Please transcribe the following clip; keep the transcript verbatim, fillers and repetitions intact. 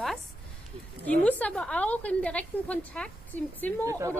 Was. Die muss aber auch im direkten Kontakt im Zimmer oder